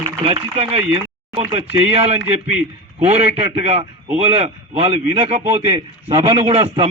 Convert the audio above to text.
ఖచ్చితంగా ఎంతో కొంత చేయాలని చెప్పి కోరేటట్టుగా, ఒకవేళ వాళ్ళు వినకపోతే సభను కూడా.